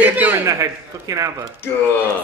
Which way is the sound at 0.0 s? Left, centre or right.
Centre.